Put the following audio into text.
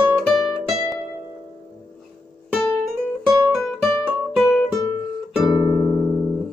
(no speech)